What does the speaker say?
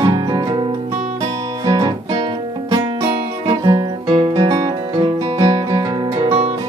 (no speech)